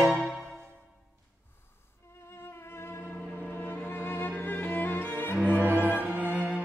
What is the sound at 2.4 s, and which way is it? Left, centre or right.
Cello, left.